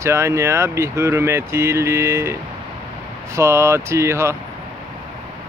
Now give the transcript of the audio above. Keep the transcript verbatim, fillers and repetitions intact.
Teala bi hürmetili Fatiha.